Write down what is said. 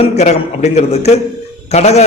கிரகம் அப்படிங்கிறதுக்கு கடக